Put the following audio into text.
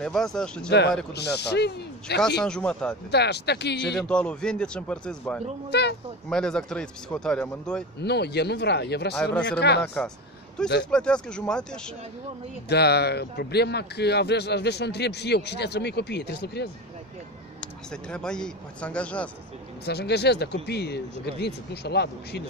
Nevasta și cel mare cu dumneata. Și casa în jumătate. Da, și dacă Și eventual o vindeți și împărțiți bani. Da. Mai ales dacă trăiți psihotare amândoi. Nu, el nu vrea, el vrea să rămână acasă. Tu să-ți plătească jumate și... Da, problema că aș vrea să o întreb și eu, cine să rămâi copiii, trebuie să lucrez. Asta e treaba ei, poate să angajează. Să-și angajez, dar copiii, la grădiniță, duș, ladul, cine.